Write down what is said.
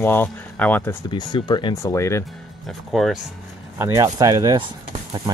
Wall. I want this to be super insulated. Of course, on the outside of this, like my